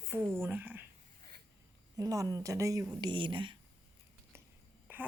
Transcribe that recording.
ฟูนะคะ ลอนจะได้อยู่ดีนะ ผ้า